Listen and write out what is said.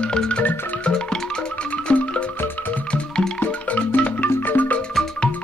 (no speech)